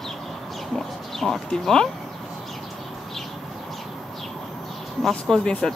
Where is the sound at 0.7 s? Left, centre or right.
Centre.